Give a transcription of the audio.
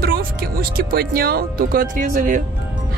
Бровки, ушки поднял, только отрезали.